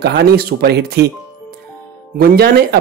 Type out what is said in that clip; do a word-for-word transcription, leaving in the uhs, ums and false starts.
कहानी सुपरहिट थी। गुंजा ने।